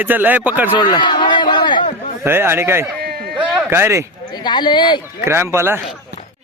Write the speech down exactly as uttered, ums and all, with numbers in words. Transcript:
चल, ए पकड, सोडला. हे आणि काय काय रे, क्रॅम्प आला.